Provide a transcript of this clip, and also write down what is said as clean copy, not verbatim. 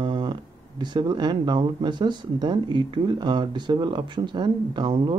disable and download message, then it will disable options and download.